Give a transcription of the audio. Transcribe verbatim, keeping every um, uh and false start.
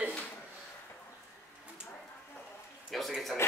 You also get some.